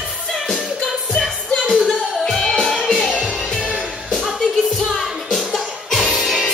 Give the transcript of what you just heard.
Consistent love, yeah. I think it's time that.